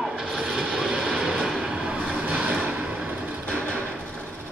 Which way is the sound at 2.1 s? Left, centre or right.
Right.